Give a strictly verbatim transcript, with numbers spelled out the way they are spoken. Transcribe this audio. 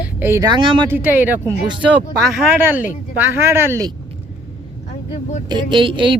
এই রাঙামাটিটা এরকম, বুঝছো, পাহাড় আর লেক, পাহাড় আর লেক। এই এই।